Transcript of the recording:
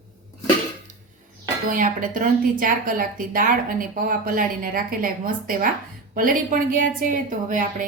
તો અહીંયા આપણે 3થી 4 કલાકથી દાળ અને પૌવા પલાળીને રાખેલા મસ્ત એવા પલળી પણ ગયા છે. તો હવે આપણે